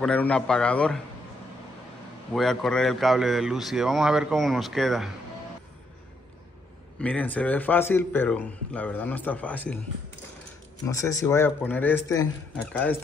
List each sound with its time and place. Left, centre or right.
0.0 s speech: centre
2.3 s speech: centre
7.0 s speech: centre
10.9 s speech: centre